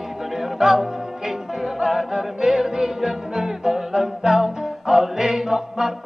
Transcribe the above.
Uur belt, geen deurwaarder meer die je meubelen telt. Alleen nog maar.